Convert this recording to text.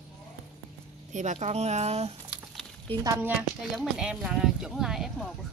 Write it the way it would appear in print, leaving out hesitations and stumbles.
Thì bà con yên tâm nha, cây giống bên em là chuẩn lai F1.